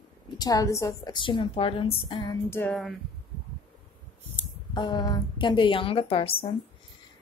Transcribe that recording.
The child is of extreme importance and can be a younger person.